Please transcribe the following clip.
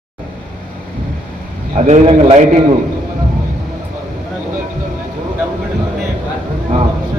అదేవిధంగా లైటింగ్.